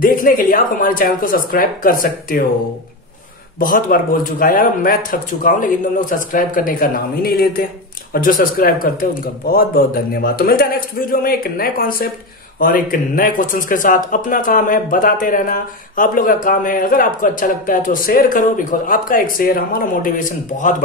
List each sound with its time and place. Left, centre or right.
0.0 s speech: left
3.5 s speech: left